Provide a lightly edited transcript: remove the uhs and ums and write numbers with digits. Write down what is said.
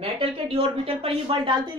Metal के D orbital पर ही बल डालते।